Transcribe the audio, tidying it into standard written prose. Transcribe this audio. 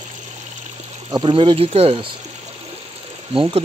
A primeira dica é essa. Nunca